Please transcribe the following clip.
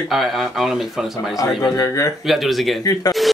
All right, I want to make fun of somebody's name. Go. We gotta do this again.